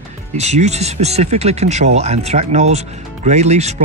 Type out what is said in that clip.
It's used to specifically control anthracnose, grey leaf